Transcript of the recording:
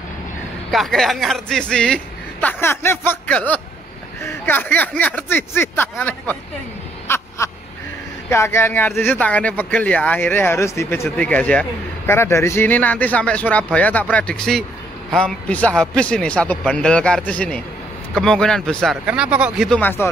Kakean ngarcisi, tangannya pegel. Kakean ngarcisi, tangannya pegel. Kakean ngarcisi, tangannya pegel ya, akhirnya harus dipijeti, guys, ya. Karena dari sini nanti sampai Surabaya tak prediksi bisa habis ini satu bundle karcis ini. Kemungkinan besar. Kenapa kok gitu, Mas Tori?